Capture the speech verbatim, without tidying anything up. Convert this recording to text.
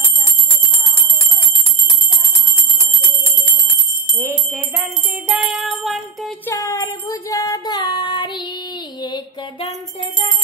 गंगे पार्वती पिता महादेवा। एक दंत दयावंत चार भुजाधारी, एक दंत।